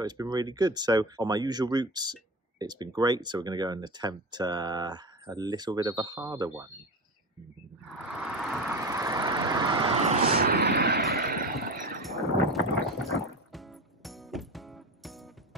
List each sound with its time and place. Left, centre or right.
0.0 s speech: centre
8.8 s vehicle: centre
10.3 s artillery fire: right
12.0 s a sound: centre
12.4 s music: centre